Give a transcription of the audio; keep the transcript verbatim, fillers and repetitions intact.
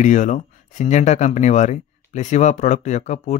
వీడియోలో Syngenta company వారి ప్లెసివా product యొక్క పూర్తి.